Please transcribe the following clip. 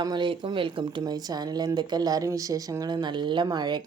അസ്സലാമലൈക്കും, welcome to my channel. എന്തൊക്കെ എല്ലാവരും വിശേഷങ്ങൾ? നല്ല മഴ.